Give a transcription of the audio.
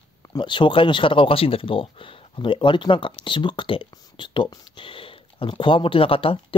まあ、紹介の仕方がおかしいんだけど、割となんか渋くて、ちょっと、こわもてな方で。